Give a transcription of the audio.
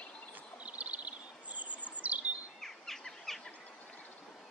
(no speech)